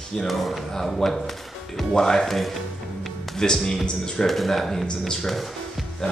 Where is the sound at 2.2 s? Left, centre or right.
Centre.